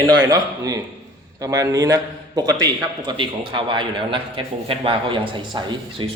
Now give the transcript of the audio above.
หน่อยๆเนาะนี่ประมาณนี้นะ ปกติครับปกติของคาวาอยู่แล้วนะแคทวงแคทวาเขายังใสๆ